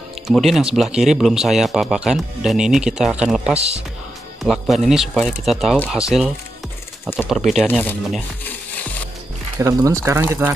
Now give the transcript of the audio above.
Kemudian yang sebelah kiri belum saya apa-apakan, dan ini kita akan lepas lakban ini supaya kita tahu hasil atau perbedaannya teman-teman ya. Oke teman-teman, sekarang kita